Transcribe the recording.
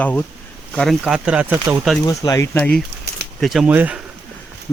आहोत, कारण का तर आजचा चौथा दिवस लाईट नाही, त्याच्यामुळे.